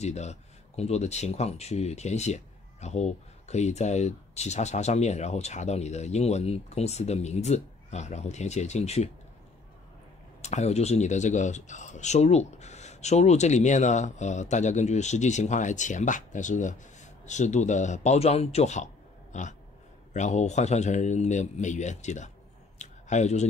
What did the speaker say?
己的工作的情况去填写，然后可以在企查查上面，然后查到你的英文公司的名字啊，然后填写进去。还有就是你的这个收入，收入这里面呢，大家根据实际情况来填吧，但是呢，适度的包装就好啊，然后换算成美元，记得。还有就是。